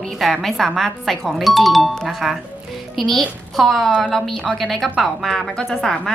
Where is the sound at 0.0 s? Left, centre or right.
Centre.